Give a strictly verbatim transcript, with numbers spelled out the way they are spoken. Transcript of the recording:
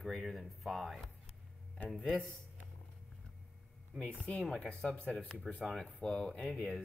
Greater than five. And this may seem like a subset of supersonic flow, and it is.